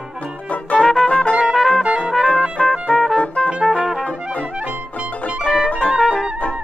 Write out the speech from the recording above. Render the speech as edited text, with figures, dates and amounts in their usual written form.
(no speech)